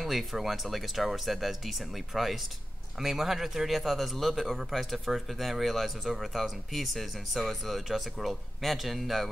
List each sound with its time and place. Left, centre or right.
0.0 s speech: centre